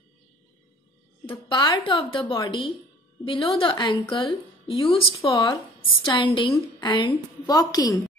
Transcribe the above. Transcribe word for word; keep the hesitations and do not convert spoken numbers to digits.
The part of the body below the ankle used for standing and walking.